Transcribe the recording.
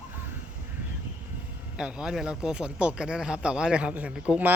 เพราะเดี๋ยวเรากลัวฝนตกกันนะครับ แต่ว่าเนี่ยครับเห็นพี่กุ๊กมา